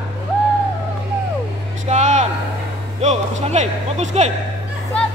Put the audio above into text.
Habiskan. Yo, habiskan, Le. Fokus, Le.